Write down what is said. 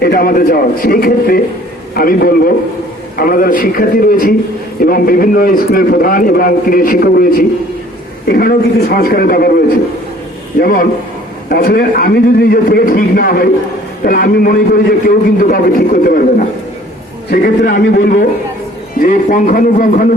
এটা আমাদের যাওয়া। সেই ক্ষেত্রে আমি বলবো, আমরা যারা শিক্ষার্থী রয়েছি এবং বিভিন্ন স্কুলের প্রধান এবং ক্রীড়া শিক্ষক রয়েছি, এখানেও কিছু সংস্কারের ব্যাপার রয়েছে। যেমন আসলে আমি যদি নিজের থেকে ঠিক না হই, তাহলে আমি মনে করি যে কেউ কিন্তু কাউকে ঠিক করতে পারবে না। সেক্ষেত্রে আমি বলবো যে পঙ্খানুপুঙ্খানু।